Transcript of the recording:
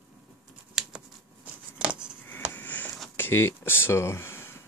Okay, so.